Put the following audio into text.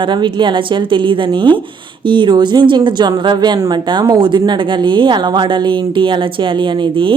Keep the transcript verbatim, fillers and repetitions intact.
రవ్వ ఇడ్లీ ఎలా చేయాలో తెలియదని. ఈ రోజు నుంచి ఇంకా జొన్న రవ్వే అనమాట. మా వదిన అడగాలి ఎలా వాడాలి, ఏంటి, ఎలా చేయాలి అనేది.